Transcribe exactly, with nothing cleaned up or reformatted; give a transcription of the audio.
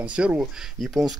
Консерву японскую.